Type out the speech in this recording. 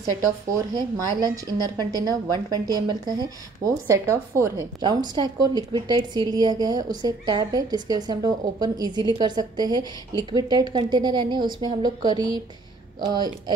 Set of 4 है। My lunch inner container 120 ml का है, वो सेट ऑफ 4 है। राउंड स्टैक को liquid tight seal दिया गया है, उसे एक टैब है जिसकी वजह से हम लोग ओपन इजीली कर सकते हैं। Liquid tight container यानी उसमें हम लोग करी,